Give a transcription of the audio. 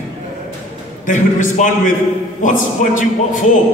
They would respond with, what for?